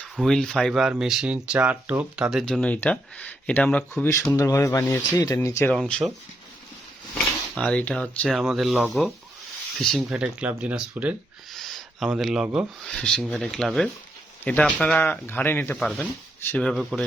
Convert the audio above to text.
Wheel fibre machine, চার টোপ, তাদের জন্য এটা। এটা আমরা খুবই সুন্দরভাবে বানিয়েছি। এটা নিচের অংশ, আর এটা হচ্ছে আমাদের logo, fishing fighter club দিনাজপুরের আমাদের logo fishing fighter ক্লাবের। এটা আপনারা ঘাড়ে নিতে পারবেন সেভাবে করে।